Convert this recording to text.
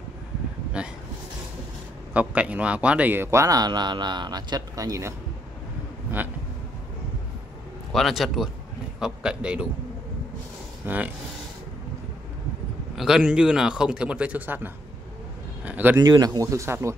Này, góc cạnh loa quá đầy, quá là chất, các anh nhìn nữa. Đấy. Quá là chất luôn. Đấy, góc cạnh đầy đủ. Đấy. Gần như là không thấy một vết xước sát nào. Đấy, gần như là không có xước sát luôn.